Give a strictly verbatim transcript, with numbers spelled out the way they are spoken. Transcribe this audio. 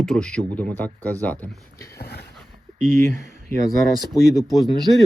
Нутрощів, будемо так казати. І я зараз поїду по знежирю.